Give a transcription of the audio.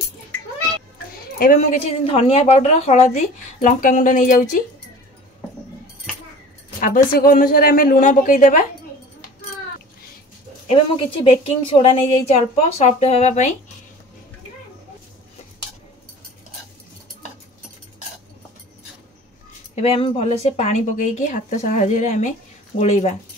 ଏବେ ମୁଁ କିଛି ଧନିଆ ପାଉଡ଼ର, ହଳଦୀ, ଲଙ୍କାଗୁଣ୍ଡ ନେଇଯାଉଛି। ଆବଶ୍ୟକ ଅନୁସାରେ ଆମେ ଲୁଣ ପକାଇଦେବା। ଏବେ ମୁଁ କିଛି ବେକିଂ ସୋଡ଼ା ନେଇଯାଇଛି ଅଳ୍ପ, ସଫ୍ଟ ହେବା ପାଇଁ। ଏବେ ଆମେ ଭଲସେ ପାଣି ପକାଇକି ହାତ ସାହାଯ୍ୟରେ ଆମେ ଗୋଳେଇବା।